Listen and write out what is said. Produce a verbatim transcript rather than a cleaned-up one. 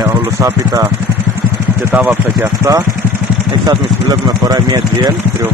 Ολοσάπητα και τα άβαψα και αυτά. Εξάτμιση βλέπουμε φοράει μία τζι ελ.